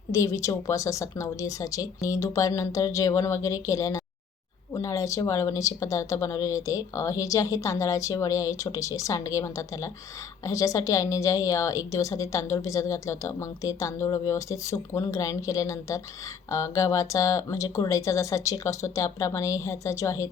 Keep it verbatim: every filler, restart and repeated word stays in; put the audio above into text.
देवीचे उपवास असतात नऊ दिवसाचे. आणि दुपारनंतर जेवण वगैरे केल्यानंतर उन्हाळ्याचे वाळवणीचे पदार्थ बनवलेले ते. हे जे आहे तांदळाचे वडे आहे, छोटेसे सांडगे म्हणतात त्याला. ह्याच्यासाठी आईने जे आहे एक दिवस आधी तांदूळ भिजत घातलं होतं. मग ते तांदूळ व्यवस्थित सुकवून ग्राइंड केल्यानंतर गव्हाचा म्हणजे कुरडईचा जसा चीक असतो त्याप्रमाणे ह्याचा जो आहे.